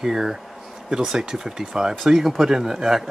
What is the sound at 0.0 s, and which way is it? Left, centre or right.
Speech, centre.